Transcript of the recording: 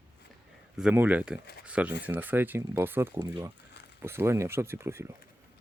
Замовляйте саджанці на сайті balsad.com.ua. Посилання в шапці профілю.